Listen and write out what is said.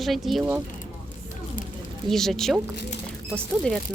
Діло. Їжачок по 119.